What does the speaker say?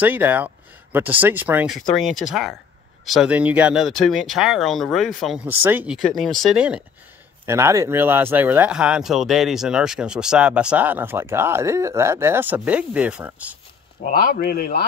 Seat out, but the seat springs are 3 inches higher. So then you got another 2 inch higher on the roof on the seat. You couldn't even sit in it. And I didn't realize they were that high until Daddy's and Erskine's were side by side. And I was like, God, that's a big difference. Well, I really like